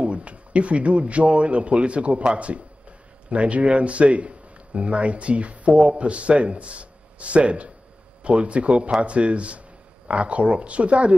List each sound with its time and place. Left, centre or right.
0.0 s a man's voice: right